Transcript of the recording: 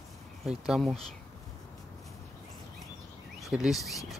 Ahí estamos. Feliz.